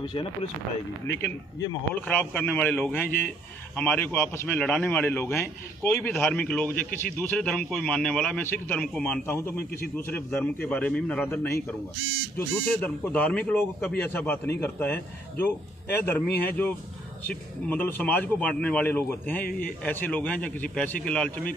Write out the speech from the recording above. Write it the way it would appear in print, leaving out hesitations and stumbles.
विषय ना पुलिस बताएगी, लेकिन ये माहौल ख़राब करने वाले लोग हैं, ये हमारे को आपस में लड़ाने वाले लोग हैं। कोई भी धार्मिक लोग जो किसी दूसरे धर्म को भी मानने वाला, मैं सिख धर्म को मानता हूं तो मैं किसी दूसरे धर्म के बारे में भी निरादर नहीं करूंगा। जो दूसरे धर्म को धार्मिक लोग कभी ऐसा बात नहीं करता है। जो अधर्मी है, जो सिख मतलब समाज को बांटने वाले लोग होते हैं, ये ऐसे लोग हैं जो किसी पैसे के लालच में।